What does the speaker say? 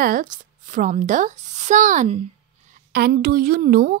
From the sun. And do you know